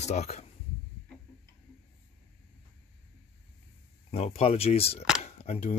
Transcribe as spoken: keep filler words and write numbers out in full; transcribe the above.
Stock. Now apologies, I'm doing